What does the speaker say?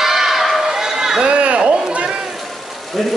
네, 엄지를.